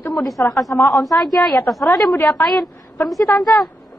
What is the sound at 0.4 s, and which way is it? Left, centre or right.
Speech, left.